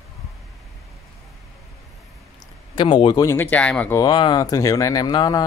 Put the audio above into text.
Cái mùi của những cái chai mà của thương hiệu này anh em, nó.